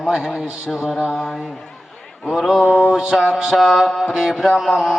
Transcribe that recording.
મહેશ્વરાય. ગુરુ સાક્ષાત પરિબ્રહ્મં.